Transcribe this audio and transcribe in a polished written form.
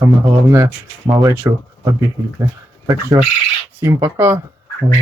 Саме головне малечу обігріти. Так що всім пока.